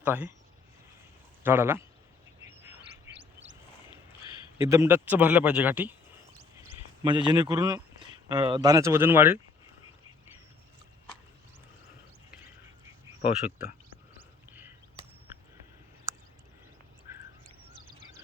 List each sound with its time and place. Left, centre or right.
0.0 s speech: centre
1.5 s speech: centre
2.5 s bird: centre
4.5 s speech: centre
7.0 s speech: centre